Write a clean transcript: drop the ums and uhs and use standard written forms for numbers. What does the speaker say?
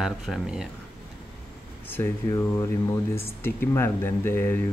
Mark from here. So if you remove this sticky mark, then there you